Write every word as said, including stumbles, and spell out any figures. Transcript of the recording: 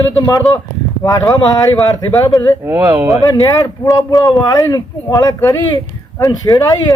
તો મારે તો વાઢવામાં હારી વાર થઈ, બરાબર છે? ઓવે ઓવે. હવે નેટ પૂળા પૂળા વાળીને ઓળે કરી અને છેડાઈ.